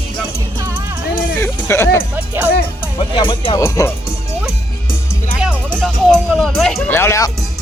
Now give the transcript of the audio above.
เบิดแก้ว เบิดแก้วเบิดแก้ว โอ้ แก้วก็ไม่ต้องโองกันหรอด้วย แล้วแล้ว